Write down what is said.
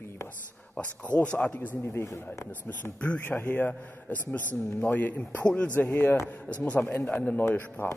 Was Großartiges in die Wege leiten. Es müssen Bücher her, es müssen neue Impulse her, es muss am Ende eine neue Sprache.